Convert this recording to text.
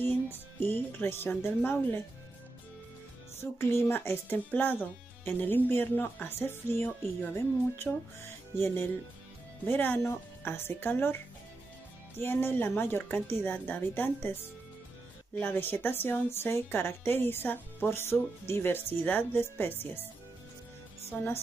Y región del Maule. Su clima es templado. En el invierno hace frío y llueve mucho, y en el verano hace calor. Tiene la mayor cantidad de habitantes. La vegetación se caracteriza por su diversidad de especies. Zona.